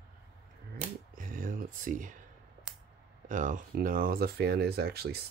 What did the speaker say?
All right, and let's see. Oh, no, the fan is actually